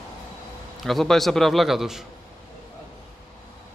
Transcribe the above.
Αυτό πάει στα πυραυλάκατος.